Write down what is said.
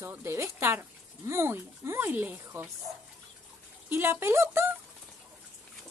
Debe estar muy, muy lejos. ¿Y la pelota?